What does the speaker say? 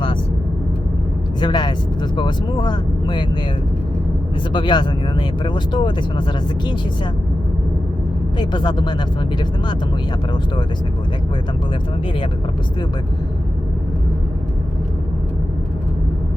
Нас з'являється додаткова смуга, ми не зобов'язані на неї перелаштовуватись, вона зараз закінчиться. Та й позаду мене автомобілів нема, тому я перелаштовуватись не буду. Якби там були автомобілі, я б їх пропустив би.